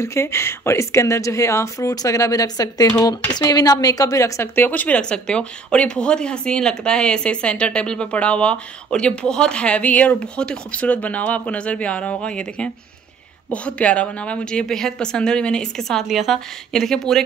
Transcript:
करके। और इसके अंदर जो है आप फ्रूट्स वगैरह भी रख सकते हो, इसमें इवन आप मेकअप भी रख सकते हो, कुछ भी रख सकते हो। और ये बहुत ही हसीन लगता है ऐसे सेंटर टेबल पर पड़ा हुआ। और ये बहुत हैवी है और बहुत ही खूबसूरत बना हुआ, आपको नज़र भी आ रहा होगा। ये देखें बहुत प्यारा बना हुआ है, मुझे ये बेहद पसंद है और मैंने इसके साथ लिया था। ये देखें पूरे।